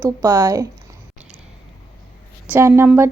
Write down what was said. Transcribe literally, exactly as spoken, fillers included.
উপায়। চার নাম্বার।